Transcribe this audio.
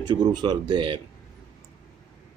Groups are there.